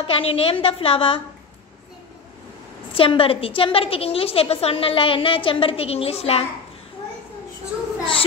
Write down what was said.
Can you name the flower? செம்பருத்தி. செம்பருத்திக்கு இங்கிலீஷில் இப்போ சொன்னல, என்ன செம்பருத்திக்கு இங்கிலீஷில்?